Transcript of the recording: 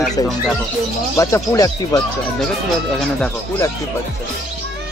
একদম দেখো। বাচ্চা ফুল অ্যাক্টিভ বাচ্চা। দেখেছো এখানে দেখো। ফুল অ্যাক্টিভ বাচ্চা।